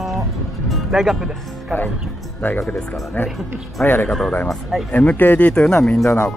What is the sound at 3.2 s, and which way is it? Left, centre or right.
Speech, left.